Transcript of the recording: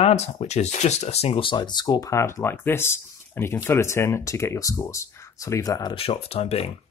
Which is just a single-sided score pad like this, and you can fill it in to get your scores. So leave that out of shot for the time being.